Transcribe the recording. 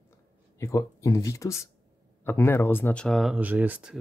Jako Invictus, a Nero oznacza, że jest